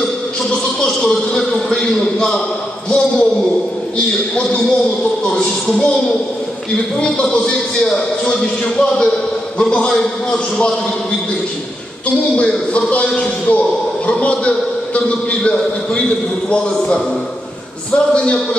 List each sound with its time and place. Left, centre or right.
0.8 s a man's voice: centre
7.0 s a man's voice: centre
12.4 s a man's voice: left